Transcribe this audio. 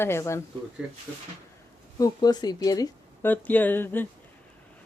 હે પણ. તું ચેક કર. હું પછી પહેરીશ, અત્યારે નહીં.